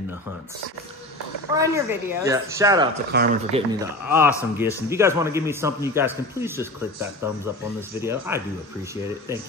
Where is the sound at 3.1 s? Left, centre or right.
Right.